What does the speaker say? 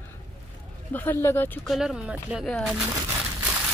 በፈለጋችሁ color መጥለቂያ አለ።